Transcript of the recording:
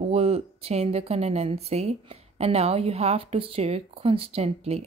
will change the consistency, and now you have to stir constantly.